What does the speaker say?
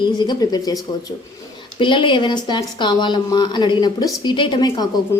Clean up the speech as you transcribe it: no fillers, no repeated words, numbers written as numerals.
ఈజీగా ప్రిపేర్ చేసుకోవచ్చు. పిల్లలు ఏవైనా స్నాక్స్ కావాలమ్మా అని అడిగినప్పుడు స్వీట్ ఐటమే కాకోకుండా.